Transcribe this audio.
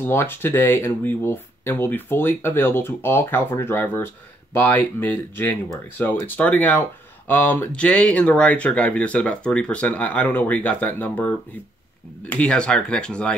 Launched today, and will be fully available to all California drivers by mid-January. So it's starting out. Jay in the Rideshare Guy video said about 30%. I don't know where he got that number. He has higher connections than I